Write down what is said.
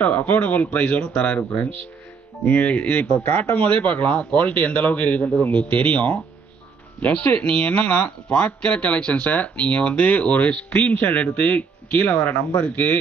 Affordable ப்ரைஸோடு தராரு friends. நீங்கள் இது இப்போ காட்டும் போதே பார்க்கலாம் குவாலிட்டி எந்த அளவுக்கு இருக்குதுன்றது உங்களுக்கு தெரியும். ஜஸ்ட்டு நீங்கள் என்னென்னா பார்க்குற கலெக்ஷன்ஸை நீங்கள் வந்து ஒரு ஸ்க்ரீன்ஷாட் எடுத்து கீழே வர நம்பருக்கு.